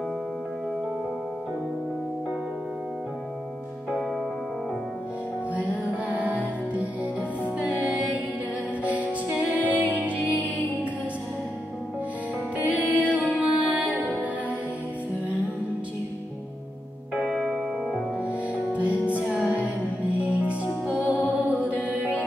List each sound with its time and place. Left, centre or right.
5.5 s music: right
12.5 s music: right
17.2 s music: centre
18.7 s music: right
21.3 s mantra: right